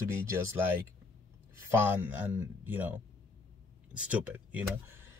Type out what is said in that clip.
To be just like fun and, you know, stupid, you know.